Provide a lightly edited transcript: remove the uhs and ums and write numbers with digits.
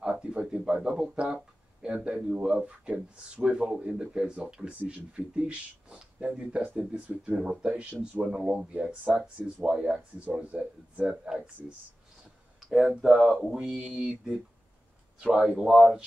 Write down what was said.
Activated by double tap, and then you can swivel in the case of precision Fitiche. And you tested this with three rotations, one along the x-axis, y-axis, or z-axis. And we did try large